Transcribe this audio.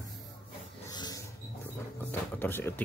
Kotor-kotor saeutik.